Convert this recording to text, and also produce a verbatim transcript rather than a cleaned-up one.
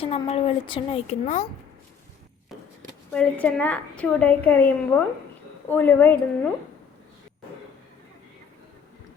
നമ്മൾ വെളിച്ചെണ്ണ ഒഴിക്കുന്നു. വെളിച്ചെണ്ണ ചൂടായി കഴിയുമ്പോൾ ഉലുവ ഇടുന്നു.